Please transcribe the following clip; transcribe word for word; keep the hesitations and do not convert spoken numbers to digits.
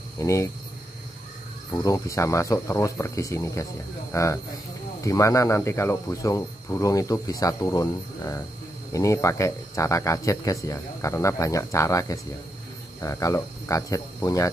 Ini burung bisa masuk terus pergi sini guys ya. Nah, dimana nanti kalau busung burung itu bisa turun. Nah, ini pakai cara kajet guys ya, karena banyak cara guys ya. Nah, kalau kajet punya.